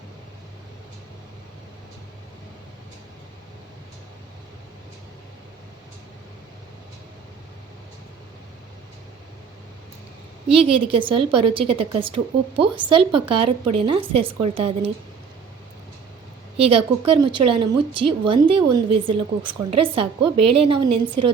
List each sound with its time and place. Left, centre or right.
10.5 s a woman's voice: right
16.6 s a woman's voice: right